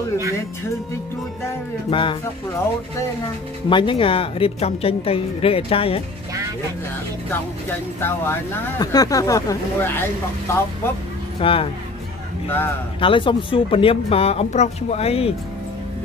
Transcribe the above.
វាមានឈឺតិចតួចដែរវា សុករហូតទេណា មិញហ្នឹងរៀបចំចេញទៅរើអេតចាយហ៎? ចង់ចេញទៅហើយណា មួយឯងមកតបពឹប បាទ បាទ ឥឡូវសុំសួរពនាមអំប្រុសឈ្មោះអី?